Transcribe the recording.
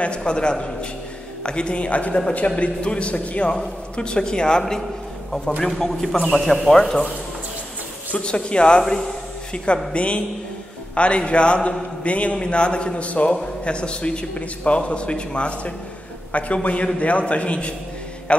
Metros quadrados, gente. Aqui dá pra te abrir tudo isso aqui, ó. Tudo isso aqui abre. Ó, vou abrir um pouco aqui pra não bater a porta, ó. Tudo isso aqui abre, fica bem arejado, bem iluminado aqui no sol. Essa suíte principal, essa suíte master. Aqui é o banheiro dela, tá, gente? Ela